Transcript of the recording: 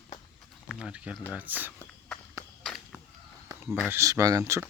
নারকেল গাছ, বাঁশ বাগান, ছোট্ট।